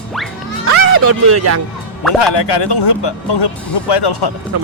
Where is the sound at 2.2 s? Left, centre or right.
Left.